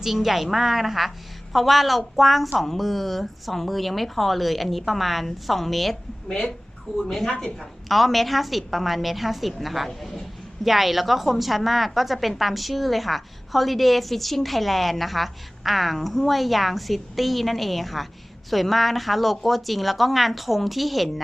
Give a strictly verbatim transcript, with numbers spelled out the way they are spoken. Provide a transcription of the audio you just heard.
จริงใหญ่มากนะคะ เพราะว่าเรากว้างสองมือสองมือยังไม่พอเลย อันนี้ประมาณ สอง เมตร เมตรคูณเมตรห้าสิบครับ อ๋อเมตรห้าสิบประมาณเมตรห้าสิบนะคะ ใหญ่แล้วก็คมชัดมากก็จะเป็นตามชื่อเลยค่ะ Holiday Fishing Thailand นะคะ อ่างห้วยยางซิตี้นั่นเองค่ะ สวยมากนะคะ โลโก้จริงแล้วก็งานธงที่เห็น